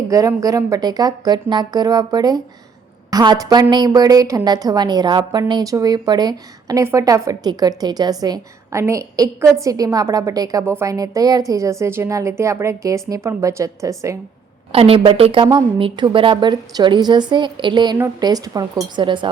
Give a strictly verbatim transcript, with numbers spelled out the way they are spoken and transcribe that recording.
ગરમ ગરમ બટેકા કટ ના કરવા પડે, હાથ પણ નહીં બળે, ઠંડા થવાની રાહ પણ નહીં જોવી પડે અને ફટાફટથી કટ થઈ જશે. અને એક જ સીટીમાં આપણા બટેકા બફાઈને તૈયાર થઈ જશે, જેના લીધે આપણે ગેસની પણ બચત થશે અને બટેકામાં મીઠું બરાબર ચડી જશે એટલે એનો ટેસ્ટ પણ ખૂબ સરસ આવશે.